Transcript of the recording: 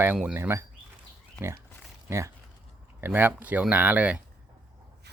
องุ่นเห็นไหม เนี่ย เห็นไหมครับ เขียวหนาเลย